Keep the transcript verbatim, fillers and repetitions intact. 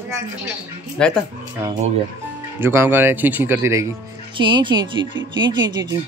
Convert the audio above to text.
रायता हाँ हो गया। जो काम कर रहे छी छी करती रहेगी, छी छी छी छी छी छी छी छी।